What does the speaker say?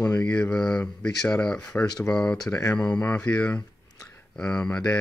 Want to give a big shout out first of all to the Ammo Mafia, my dad.